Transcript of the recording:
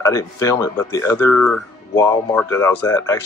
I didn't film it, but the other Walmart that I was at actually